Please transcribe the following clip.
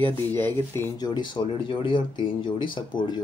दी जाएगी, 3 जोड़ी सॉलिड जोड़ी और 3 जोड़ी सपोर्ट जोड़ी।